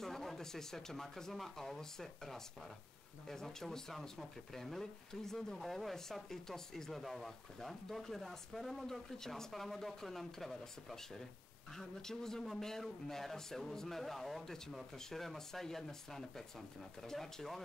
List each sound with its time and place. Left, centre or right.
0.0 s speech: centre